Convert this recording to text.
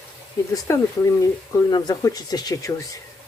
І достану, коли нам захочеться ще чогось.